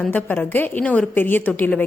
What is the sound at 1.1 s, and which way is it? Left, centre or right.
Speech, left.